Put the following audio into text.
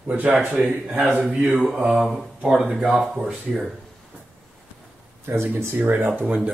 which actually has a view of part of the golf course here, as you can see right out the window.